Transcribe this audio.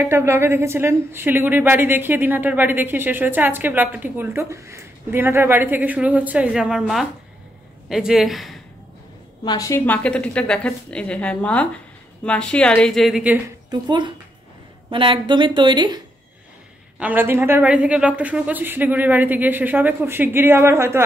একটা ব্লগে দেখেছিলেন শিলিগুড়ির বাড়ি দেখিয়ে দিনহাটার বাড়ি দেখিয়ে শেষ হয়েছে। আজকে ব্লগটা ঠিক উল্টো, দিনহাটার বাড়ি থেকে শুরু হচ্ছে। এই যে আমার মা, এই যে মাসি, মাকে তো ঠিকঠাক দেখা, এই যে হ্যাঁ মা, মাসি, আর এই যে এদিকে টুকুর, মানে একদমই তৈরি। আমরা দিনহাটার বাড়ি থেকে ব্লগটা শুরু করছি, শিলিগুড়ির বাড়িতে গিয়ে শেষ হবে। খুব শিগগিরই আবার হয়তো।